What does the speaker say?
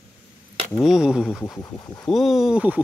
Ooh.